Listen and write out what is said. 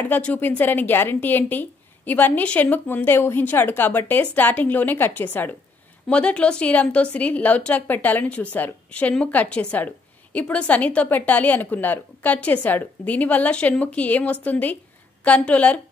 గా చూపించరని గ్యారంటీ ఏంటి? ఇవన్నీ షణ్ముఖ్ ముందే ఊహించాడు కాబట్టే స్టార్టింగ్లోనే కట్ చేశాడు. మొదట్లో శ్రీరామ్తో శ్రీ లవ్ ట్రాక్ పెట్టాలని చూశారు, షణ్ముఖ్ కట్ చేశాడు. ఇప్పుడు సన్నీతో పెట్టాలి అనుకున్నారు, కట్ చేశాడు. దీనివల్ల షణ్ముఖ్కి ఏం వస్తుంది? కంట్రోలర్.